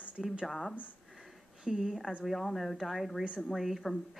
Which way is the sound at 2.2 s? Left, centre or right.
Centre.